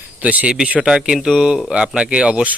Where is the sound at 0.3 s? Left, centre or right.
Right.